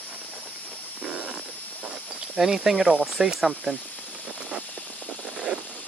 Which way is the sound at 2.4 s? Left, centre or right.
Centre.